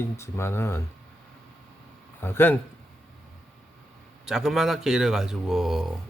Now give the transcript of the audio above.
지만은 그냥 자그마하게 이래 가지고.